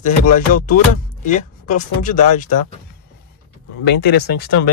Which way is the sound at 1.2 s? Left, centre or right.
Left.